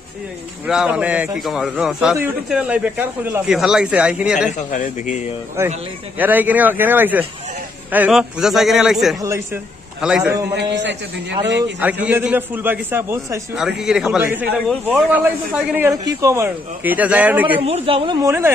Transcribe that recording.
পুৰা মানে কি ক'ম আৰু ন। ইউটিউব চেনেল নাই, বেকাৰ কৰি লাভ। কি ভাল লাগিছে আহিখিনি ইয়াতে? ইয়াত আহি কেনেকুৱা লাগিছে? পূজা চাই কেনেকুৱা লাগিছে? ভাল লাগিছে। ভাল লাগিছে। আৰু কি ধুনীয়া ধুনীয়া ফুল বাগিচা বহুত চাইছো। আৰু কি কি দেখা পালে? বৰ ভাল লাগিছে চাই কিনে, আৰু কি ক'ম আৰু। কেইটা যায় আৰু নেকি? মোৰ যাবলৈ মনে নাই।